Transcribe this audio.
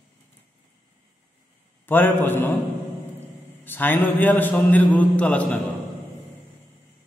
পরের প্রশ্ন, সাইনোভিয়াল সন্ধির গুরুত্ব আলোচনা করো।